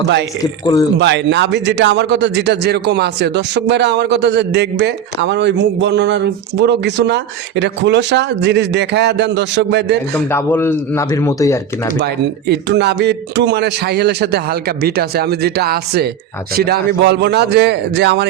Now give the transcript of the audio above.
ভাই স্কিপ করলে ভাই নাভি যেটা আমার কথা যেটা যেরকম আছে, দর্শক ভাইরা আমার কথা যে দেখবে, আমার ওই মুখ বর্ণনার পুরো কিছু না, এটা খোলসা জিনিস দেখায়া দেন দর্শক ভাইদের। একদম ডাবল নাভির মতোই আর কি নাভি। ভাই একটু নাভি একটু মানে সাইহেলের সাথে হালকা বিট আছে, আমি যেটা আছে সেটা আমি বলবো না যে আমার।